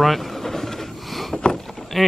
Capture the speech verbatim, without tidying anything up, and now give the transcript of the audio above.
Front.